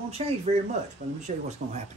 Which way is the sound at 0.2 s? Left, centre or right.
Centre.